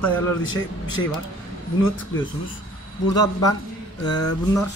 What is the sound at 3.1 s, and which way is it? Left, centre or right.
Speech, centre.